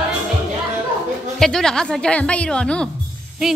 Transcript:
Es tub rov qab txhos caug npaj ib dua nub.